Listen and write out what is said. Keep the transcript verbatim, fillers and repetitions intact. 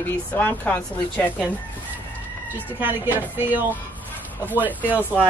So I'm constantly checking just to kind of get a feel of what it feels like.